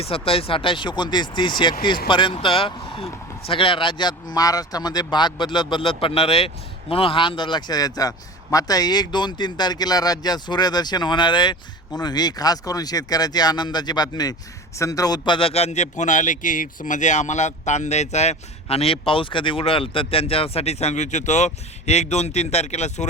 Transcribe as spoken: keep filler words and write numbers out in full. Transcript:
सत्तावीस, अठ्ठावीस, एकोणतीस, तीस, एकतीसपर्यंत सगळ्या राज्यात महाराष्ट्रामध्ये भाग बदलत बदलत पडणार आहे, म्हणून हा अंदाज लक्षात घ्यायचा. मग आता एक, दोन, तीन तारखेला राज्यात सूर्यदर्शन होणार आहे, म्हणून ही खास करून शेतकऱ्याची आनंदाची बातमी. संत्र उत्पादकांचे फोन आले की म्हणजे आम्हाला ताण द्यायचा आहे आणि हे पाऊस कधी उडल, तर त्यांच्यासाठी सांगू इच्छितो, एक, दोन, तीन तारखेला सूर्य.